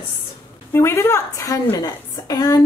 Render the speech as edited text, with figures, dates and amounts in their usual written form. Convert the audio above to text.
We waited about 10 minutes and